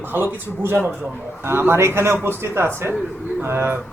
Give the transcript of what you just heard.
ভালো কিছু বোঝানোর জন্য। আমার এখানে উপস্থিত আছে।